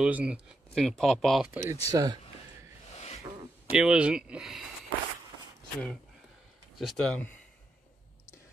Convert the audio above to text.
And the thing would pop off, but it wasn't. So just.